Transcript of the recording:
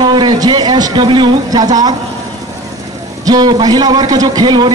और JSW जाजांग जो महिला वर्ग का जो खेल होने।